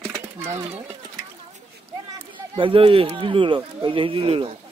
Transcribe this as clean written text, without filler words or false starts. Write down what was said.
বাইদেউ, সেইটো লৈ লওক, বাইদেউ, সেইটো লৈ লওক।